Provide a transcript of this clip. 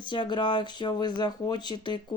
Ця гра, якщо ви захочете.